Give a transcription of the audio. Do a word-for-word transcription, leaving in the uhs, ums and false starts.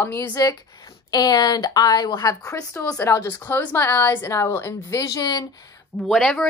music, and I will have crystals, and I'll just close my eyes and I will envision whatever.